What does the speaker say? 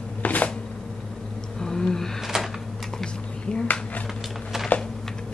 This over here.